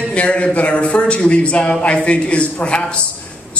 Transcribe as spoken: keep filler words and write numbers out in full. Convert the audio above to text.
Narrative that I referred to leaves out, I think, is perhaps